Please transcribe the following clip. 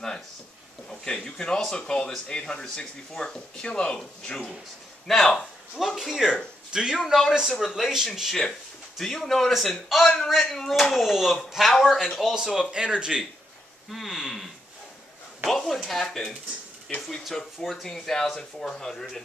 Nice. Okay, you can also call this 864 kilojoules. Now, look here. Do you notice a relationship? Do you notice an unwritten rule of power and also of energy? What would happen if we took 14,400